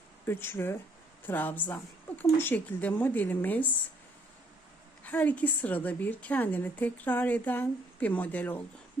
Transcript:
Üçlü trabzan. Bakın bu şekilde modelimiz her iki sırada bir kendini tekrar eden bir model oldu.